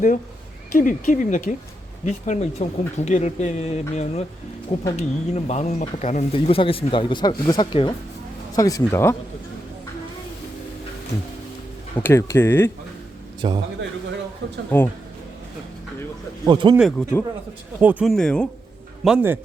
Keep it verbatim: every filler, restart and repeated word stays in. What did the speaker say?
돼요? 킵, 킵입니다, 킵. 이십팔만 이천 공 두 개를 빼면은 곱하기 이는 만 원밖에 안 하는데 이거 사겠습니다. 이거 사, 이거 살게요. 사겠습니다. 음. 오케이, 오케이. 자. 방에다 이런 거 해라 설치하면 어. 어, 좋네, 그것도. 어, 좋네요. 맞네.